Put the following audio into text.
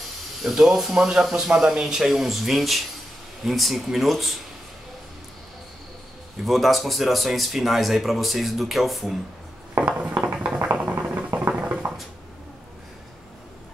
Eu tô fumando já aproximadamente aí uns 20, 25 minutos. E vou dar as considerações finais aí pra vocês do que é o fumo.